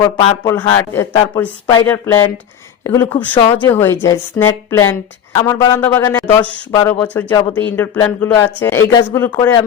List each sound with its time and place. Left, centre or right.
0.0 s a man's voice: centre